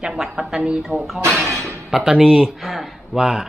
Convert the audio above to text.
จังหวัดปัตตานีโทรเข้ามา ปัตตานี ค่ะ ว่า